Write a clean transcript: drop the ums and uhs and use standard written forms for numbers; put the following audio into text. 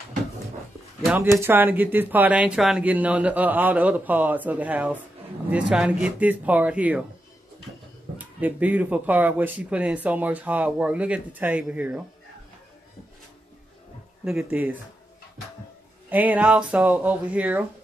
Yeah, I'm just trying to get this part. I ain't trying to get on all the other parts of the house. I'm just trying to get this part here. The beautiful part where she put in so much hard work. Look at the table here. Look at this. And also over here.